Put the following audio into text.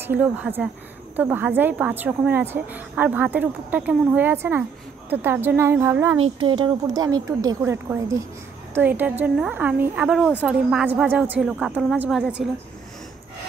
ছিল ভাজা। তো ভাজাই 5 রকমের আছে। আর ভাতের উপরটা কেমন হয়ে আছে না, তো তার জন্য আমি ভাবলাম আমি একটু এটার উপর দিয়ে আমি একটু ডেকোরেট করে দিই। তো এটার জন্য আমি আবার, ও সরি, মাছ ভাজাও ছিল, কাতল মাছ ভাজা ছিল।